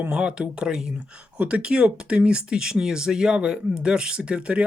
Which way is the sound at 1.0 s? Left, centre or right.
Right.